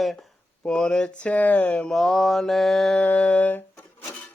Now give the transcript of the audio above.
পড়েছে মনে।